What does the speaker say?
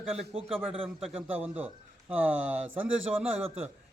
ಅಲ್ಲಿ ಕೂಕ್ಕಬೇಡ್ರಿ ಅಂತಕ್ಕಂಥ ಒಂದು ಸಂದೇಶವನ್ನು ಇವತ್ತು.